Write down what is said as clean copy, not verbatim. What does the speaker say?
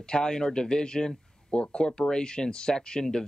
Battalion or division, or corporation, section,